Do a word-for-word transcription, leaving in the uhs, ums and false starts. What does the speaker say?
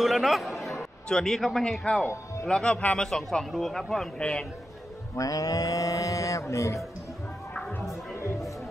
ดูแล้วเนาะ ส่วนนี้เขาไม่ให้เข้าเราก็พามาส่องส่องดูครับเพราะมันแพง แวบนี่